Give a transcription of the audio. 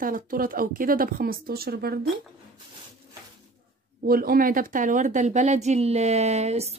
على التورت أو كده، ده ب15 برضو. والقمع ده بتاع الوردة البلدي.